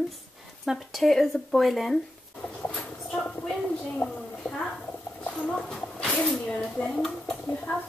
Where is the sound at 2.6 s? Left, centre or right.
Centre.